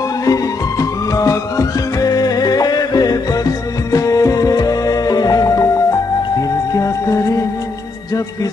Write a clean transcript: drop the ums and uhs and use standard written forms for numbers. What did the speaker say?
ना कुछ मेरे बस में। दिल क्या करे जब।